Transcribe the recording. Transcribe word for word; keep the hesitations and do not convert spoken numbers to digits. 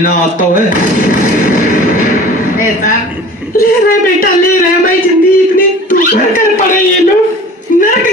ना आता है। ले रहे बेटा ले रहे, भाई जिंदगी इतनी दूभर कर पड़े ये लोग नरक।